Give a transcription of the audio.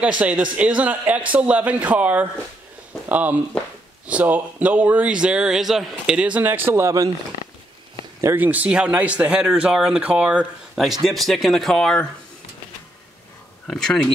Like I say, this is an X11 car, so no worries there. It is an X11. There you can see how nice the headers are on the car. Nice dipstick in the car. I'm trying to